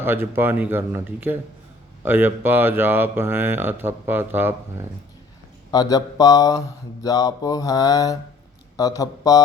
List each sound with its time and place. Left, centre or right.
0.0 s speech: centre
5.7 s speech: centre